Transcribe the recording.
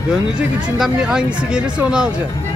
Döndürecek, üçünden bir hangisi gelirse onu alacak.